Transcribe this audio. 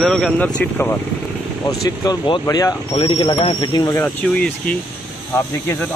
Bolero के अंदर seat cover, और सीट कवर बहुत बढ़िया क्वालिटी के लगा है, फिटिंग वगैरह अच्छी हुई इसकी। आप देखिए सर।